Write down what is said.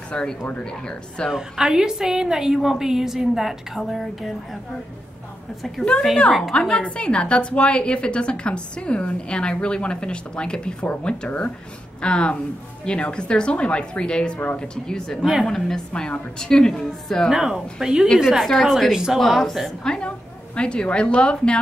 I already ordered it here. So are you saying that you won't be using that color again ever? That's like your favorite color. No, I'm not saying that. That's why if it doesn't come soon and I really want to finish the blanket before winter, you know, because there's only like 3 days where I'll get to use it, and I don't want to miss my opportunities. So no, but you use that color so often. I know, I do. I love